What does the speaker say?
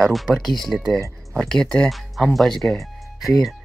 और ऊपर खींच लेते हैं और कहते हैं हम बच गए। फिर।